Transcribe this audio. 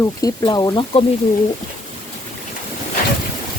ดูคลิปเราเนาะก็ไม่รู้